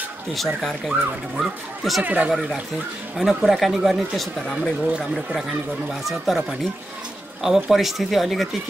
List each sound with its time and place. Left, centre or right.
0.3 s speech: centre
2.0 s speech: centre
3.2 s speech: centre
6.0 s speech: centre